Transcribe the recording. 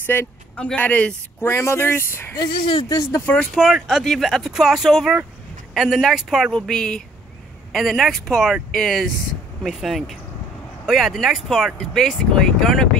Said at his grandmother's. This is the first part of the crossover, and the next part will be, and the next part is, let me think. Oh yeah, the next part is basically gonna be.